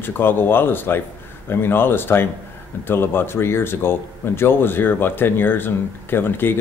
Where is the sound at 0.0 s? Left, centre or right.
Left.